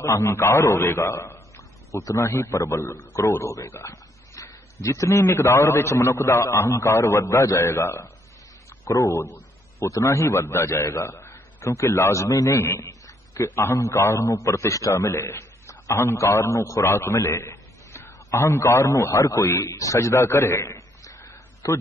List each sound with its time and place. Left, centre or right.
0.0 s a man's voice: left
3.4 s a sound: left
5.2 s a man's voice: left
8.8 s a man's voice: left
11.1 s a man's voice: left
12.5 s a sound: left
13.6 s a man's voice: left
15.1 s a man's voice: left
16.8 s a sound: left
18.4 s a man's voice: left
19.8 s a man's voice: left
21.0 s a sound: left